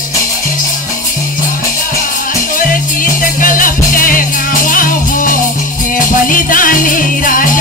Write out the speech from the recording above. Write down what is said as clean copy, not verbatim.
तोर गीत कलप के गावा हो हे बलिदानी राजा।